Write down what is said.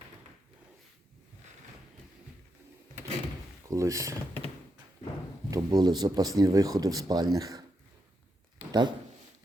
Колись то були запасні виходи в спальнях. Так?